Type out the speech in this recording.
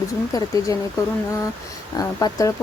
करते, जेणेकरून पातळ.